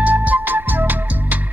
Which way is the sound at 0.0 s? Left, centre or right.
Right.